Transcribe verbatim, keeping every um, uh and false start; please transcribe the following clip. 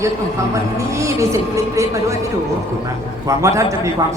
ยุทธ์ของเขาวันนี้มีเสียงกรี๊ดกรี๊ดมาด้วยพี่ดู ขอบคุณมากหวังว่าท่านจะมีความ